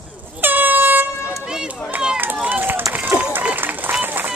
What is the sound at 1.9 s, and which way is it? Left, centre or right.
Run, right.